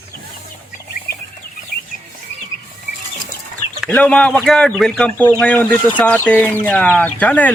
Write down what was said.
Hello mga backyard, welcome po ngayon dito sa ating channel.